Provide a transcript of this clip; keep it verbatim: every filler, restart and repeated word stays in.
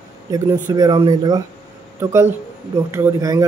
लेकिन उससे भी आराम नहीं लगा। तो कल डॉक्टर को दिखाएंगे।